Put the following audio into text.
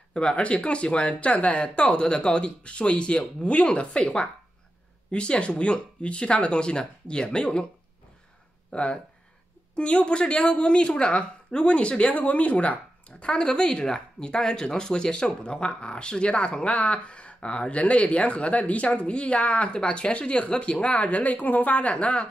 对吧？而且更喜欢站在道德的高地说一些无用的废话，于现实无用，于其他的东西呢也没有用，对吧？你又不是联合国秘书长，如果你是联合国秘书长，他那个位置啊，你当然只能说些圣母的话啊，世界大同啊，人类联合的理想主义呀，对吧？全世界和平啊，人类共同发展呐。